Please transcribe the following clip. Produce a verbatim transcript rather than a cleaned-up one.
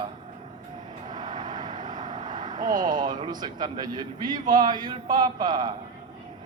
โอ้รู้สึกท่านได้ยิน Viva il Papa.